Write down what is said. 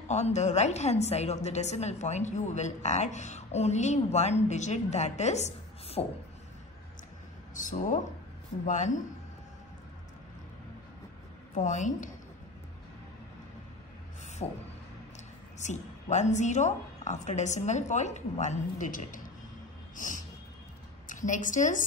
On the right hand side of the decimal point, you will add only one digit, that is 4. So 1.4. See, 1 0 after decimal point, 1 digit. Next is